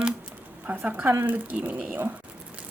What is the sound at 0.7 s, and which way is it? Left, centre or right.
Speech, right.